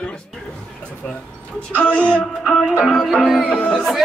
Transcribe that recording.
That's a fact.